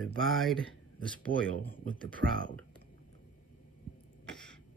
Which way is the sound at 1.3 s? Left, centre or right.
Right.